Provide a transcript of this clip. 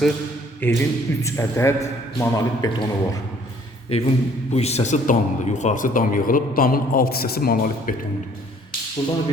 Evin 3 ədəd monolit betonu var. Evin bu hissəsi damdır, yuxarısı dam yığılıb, damın alt hissəsi monolit betondur. Buradan.